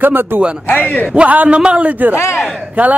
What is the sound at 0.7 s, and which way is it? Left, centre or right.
Speech, left.